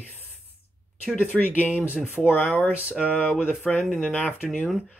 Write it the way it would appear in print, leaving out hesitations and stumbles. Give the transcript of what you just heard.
2 to 3 games in 4 hours with a friend in an afternoon.